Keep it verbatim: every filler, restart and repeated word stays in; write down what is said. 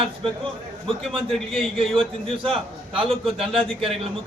ಹರಿಸ್ಬೇಕು ಮುಖ್ಯಮಂತ್ರಿಗಳಿಗೆ. ಈಗ ಇವತ್ತಿನ ದಿವಸ ತಾಲೂಕು ದಂಡಾಧಿಕಾರಿಗಳ.